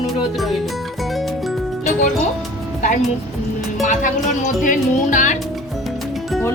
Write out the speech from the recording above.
অনুরোধ রইল। করব তাই মাথাগুলোর মধ্যে নুন আর।